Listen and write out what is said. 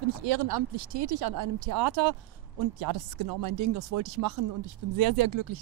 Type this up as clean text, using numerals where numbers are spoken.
Bin ich ehrenamtlich tätig an einem Theater und ja, das ist genau mein Ding, das wollte ich machen und ich bin sehr, sehr glücklich.